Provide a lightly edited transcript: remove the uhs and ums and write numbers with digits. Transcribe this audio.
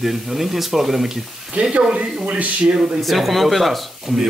Dele. Eu nem tenho esse programa aqui. Quem que é o lixeiro da internet? Você não comeu um pedaço? Comi.